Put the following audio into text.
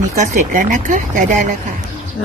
นี่ก็เสร็จแล้วนะคะใช้ได้แล้วค่ะ